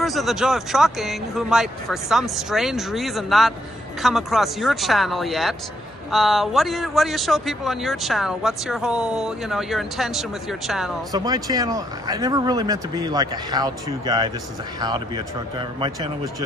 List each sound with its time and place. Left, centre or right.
0.0 s speech: centre
11.1 s speech: centre